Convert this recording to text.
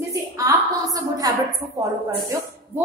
से आप कौन सा गुड हैबिट्स को फॉलो करते हो वो।